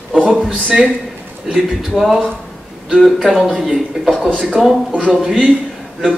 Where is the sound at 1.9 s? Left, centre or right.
Centre.